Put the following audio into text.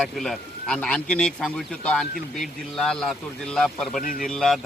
दाखवलं. आणि आणखीन एक सांगू इच्छितो, आणखीन बीड जिल्हा, लातूर जिल्हा, परभणी जिल्हा.